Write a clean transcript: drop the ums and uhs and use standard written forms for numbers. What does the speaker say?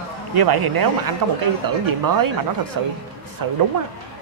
Như vậy thì nếu mà anh có một cái ý tưởng gì mới mà nó thực sự sự đúng á.